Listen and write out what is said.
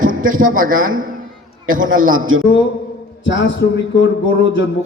প্রত্যেকটা বাগান এখন আর লাভজনক। চা শ্রমিকর গড় জন্ম।